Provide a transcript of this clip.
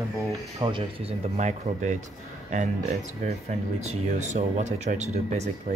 Project using the microbit, and it's very friendly to use. So what I try to do basically